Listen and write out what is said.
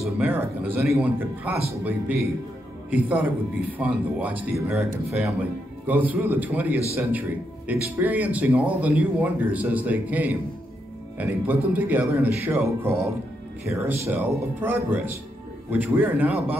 American as anyone could possibly be. He thought it would be fun to watch the American family go through the 20th century, experiencing all the new wonders as they came. And he put them together in a show called Carousel of Progress, which we are now about